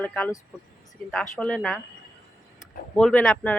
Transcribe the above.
কালো স্পট, কিন্তু আসলে না। বলবেন আপনারা।